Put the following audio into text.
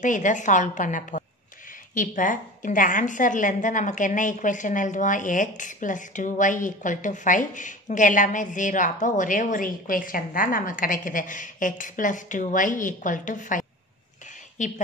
இப்போ இதை சால்வ் பண்ண போகிறோம். இப்போ இந்த ஆன்சர்லேருந்து நமக்கு என்ன ஈக்குவேஷன் எழுதுவோம்? X plus 2y equal to 5. இங்கே எல்லாமே 0. அப்போ ஒரே ஒரு ஈக்குவேஷன் தான் நமக்கு கிடைக்குது, x plus 2y equal to 5. இப்போ.